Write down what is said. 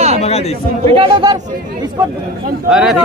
भगा दे। अरे।